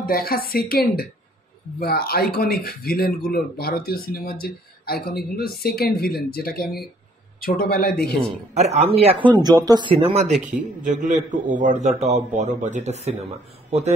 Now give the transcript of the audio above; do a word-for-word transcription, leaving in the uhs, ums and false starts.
দেখা second iconic ভিলেনগুলোর, ভারতীয় সিনেমার যে আইকনিকগুলো, সেকেন্ড ভিলেন যেটাকে আমি ছোটবেলায় দেখেছি। আর আমি এখন যত সিনেমা দেখি যেগুলো একটু over the top বড় বাজেটের সিনেমা, ওতে।